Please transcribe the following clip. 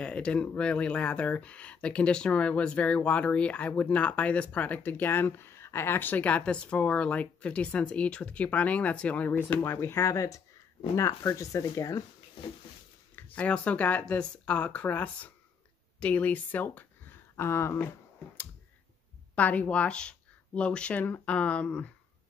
It didn't really lather. The conditioner was very watery. I would not buy this product again. I actually got this for like 50 cents each with couponing. That's the only reason why we have it. Not purchase it again. I also got this Caress Daily Silk body wash lotion.